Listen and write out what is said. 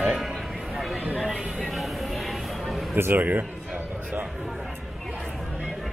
Right? This is right here. I think so.